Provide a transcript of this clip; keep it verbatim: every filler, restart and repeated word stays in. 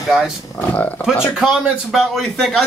Guys, uh, put your comments about what you think. I